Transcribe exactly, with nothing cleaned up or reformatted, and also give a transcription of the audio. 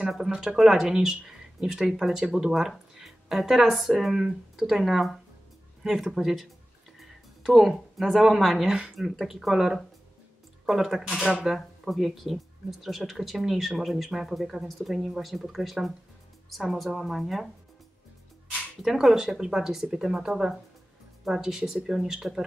Na pewno w czekoladzie niż, niż w tej palecie Boudoir. Teraz tutaj na, jak to powiedzieć, tu na załamanie taki kolor, kolor tak naprawdę powieki. Jest troszeczkę ciemniejszy może niż moja powieka, więc tutaj nim właśnie podkreślam samo załamanie. I ten kolor się jakoś bardziej sypie, te matowe bardziej się sypią niż te.